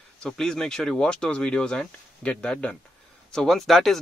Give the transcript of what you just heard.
So please make sure you watch those videos and get that done. So once that is